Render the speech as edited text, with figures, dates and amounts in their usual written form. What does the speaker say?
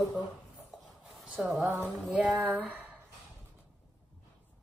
So, yeah.